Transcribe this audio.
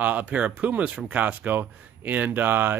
A pair of Pumas from Costco, and